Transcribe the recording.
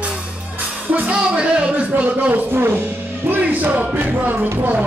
With all the hell this brother goes through, please show a big round of applause.